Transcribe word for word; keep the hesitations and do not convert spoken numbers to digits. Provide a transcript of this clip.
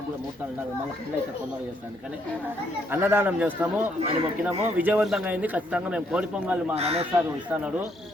కూడా ముహూర్తాలు ఉండాలి, మళ్ళీ పెళ్ళి అయితే తొందరగా చేస్తాను. కానీ అన్నదానం చేస్తాము అని మొక్కినాము, విజయవంతంగా అయింది. ఖచ్చితంగా మేము కోడి పొంగల్ మా రమేష్ సార్ ఇస్తున్నాడు.